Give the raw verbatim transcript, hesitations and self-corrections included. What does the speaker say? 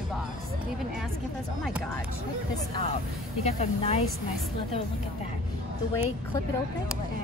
Box. We've been asking for this. Oh my God, check this out. You got the nice, nice leather. Look at that. The way, clip it open.